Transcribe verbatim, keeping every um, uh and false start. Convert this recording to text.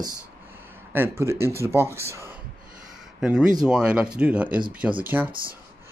And put it into the box. And the reason why I like to do that is because the cats